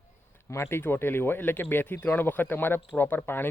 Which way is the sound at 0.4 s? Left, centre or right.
Left.